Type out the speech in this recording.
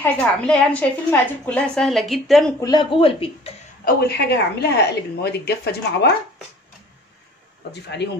حاجة هعملها، يعني شايفين المقادير كلها سهلة جدا وكلها جوه البيت. أول حاجة هعملها هقلب المواد الجافه دي مع بعض، أضيف عليهم.